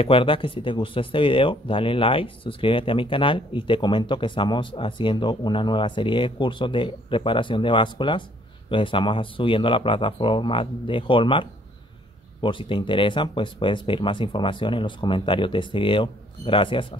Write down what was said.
Recuerda que si te gustó este video, dale like, suscríbete a mi canal y te comento que estamos haciendo una nueva serie de cursos de reparación de básculas. Los estamos subiendo a la plataforma de Hotmart. Por si te interesan, pues puedes pedir más información en los comentarios de este video. Gracias.